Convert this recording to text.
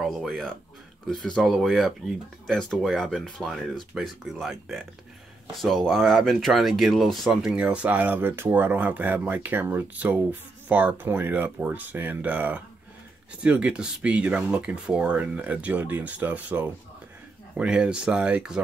All the way up. If it's all the way up, that's the way I've been flying it. It's basically like that. So I've been trying to get a little something else out of it to where I don't have to have my camera so far pointed upwards and still get the speed that I'm looking for and agility and stuff. So went ahead and side because I